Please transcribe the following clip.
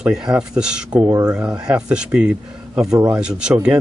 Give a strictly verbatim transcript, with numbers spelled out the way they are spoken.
Half the score, uh, half the speed of Verizon. So again,